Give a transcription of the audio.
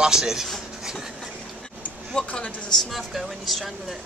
Acid. What colour does a Smurf go when you strangle it?